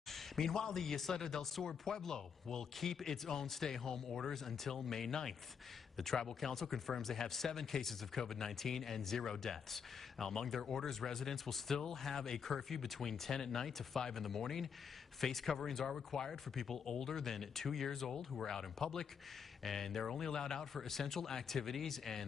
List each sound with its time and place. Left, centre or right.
0.1 s a sound: centre
0.7 s speech: centre
20.2 s a man's voice: centre